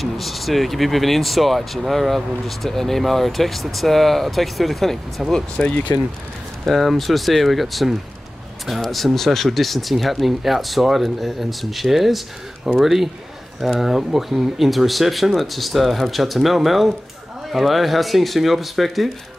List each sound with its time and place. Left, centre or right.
0.0 s speech: centre
5.6 s speech: left
6.6 s speech: centre